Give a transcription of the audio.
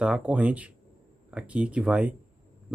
Tá a corrente aqui que vai.